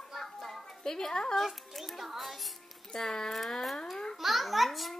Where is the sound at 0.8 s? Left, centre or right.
Centre.